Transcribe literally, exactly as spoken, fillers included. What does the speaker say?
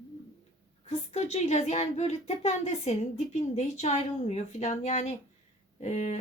Kıskacıyla yani böyle tepende senin dibinde hiç ayrılmıyor filan. Yani e,